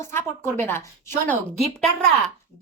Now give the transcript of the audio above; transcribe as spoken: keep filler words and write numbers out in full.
Support করবে না। শোনো, গিফটাররা।